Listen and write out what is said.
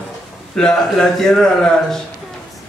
La tierra, las.